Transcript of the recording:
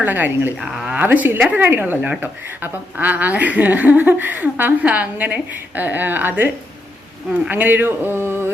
കാര്യങ്ങളിൽ, ആവശ്യമില്ലാത്ത കാര്യങ്ങളല്ല കേട്ടോ. അപ്പം അങ്ങനെ അത് അങ്ങനെ ഒരു.